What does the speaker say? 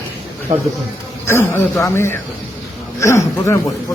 কার্যক্রম। আচ্ছা, তো আমি প্রথমে বলি।